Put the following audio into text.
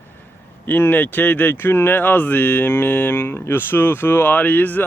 İnne keydekünne azim. Yusufu ariz.